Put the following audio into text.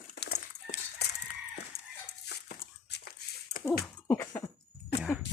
Ya.